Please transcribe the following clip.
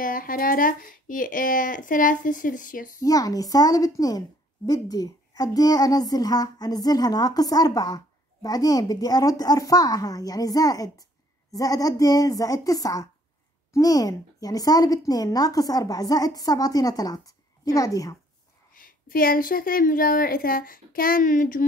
حرارة 3 سلسيوس. يعني سالب 2 بدي قد إيه أنزلها؟ أنزلها ناقص 4، بعدين بدي أرد أرفعها يعني زائد، زائد قد إيه؟ زائد 9. 2 يعني سالب 2 ناقص 4 زائد 9 بعطينا 3. اللي بعديها. في الشكل المجاور إذا كان مجموع.